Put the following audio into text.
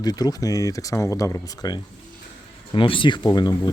Трухне і так само вода пропускає. Воно всіх повинно бути.